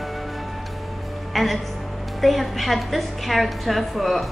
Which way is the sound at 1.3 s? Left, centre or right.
Centre.